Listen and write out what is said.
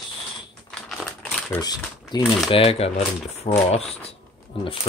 They're steaming bag. I let them defrost in the